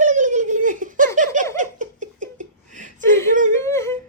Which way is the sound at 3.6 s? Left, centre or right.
Centre.